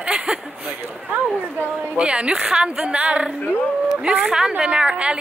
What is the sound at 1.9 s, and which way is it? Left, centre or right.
A woman's voice, right.